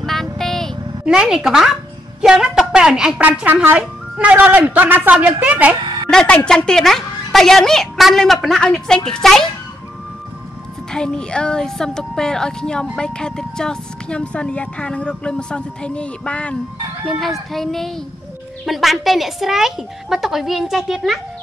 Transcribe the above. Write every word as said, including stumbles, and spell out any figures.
បានទេ ណែនេះក្បាប់យើងទុកពេលឲ្យអ្នកឯងប្រាំឆ្នាំហើយនៅរកលុយមិនទាន់បានសងយើងទៀតទេនៅតែអញ្ចឹងទៀតណាតែយើងនេះបានលុយមកប៉ុណ្ណាឲ្យអ្នកផ្សេងគេខ្ចី សេដ្ឋីនីអើយសុំទុកពេលឲ្យខ្ញុំបីខែទៀតចុះខ្ញុំសន្យាថានឹងរកលុយមកសងសេដ្ឋីនីបាន មានហើយសេដ្ឋីនី មិនបានទេអ្នកស្រីបើទុកឲ្យវាអញ្ចេះទៀតណា។